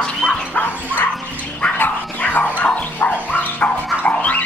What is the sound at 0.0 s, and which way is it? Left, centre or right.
Bow-wow, centre.